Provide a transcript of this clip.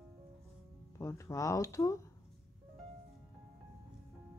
Ponto alto.